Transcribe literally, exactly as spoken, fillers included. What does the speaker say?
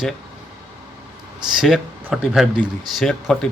Sec forty five degree sec forty.